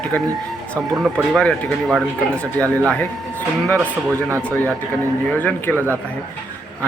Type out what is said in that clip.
ठिकाणी संपूर्ण परिवार या ठिकाणी वाढण करण्यासाठी आलेला आहे. सुंदर असं भोजनाचं या ठिकाणी नियोजन केलं जात आहे.